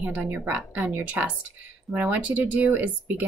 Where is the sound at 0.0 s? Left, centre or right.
Right.